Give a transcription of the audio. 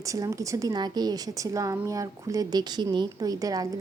ছিলাম, কিছুদিন আগেই এসেছিল, আমি আর খুলে দেখিনি। তো ঈদের আগের।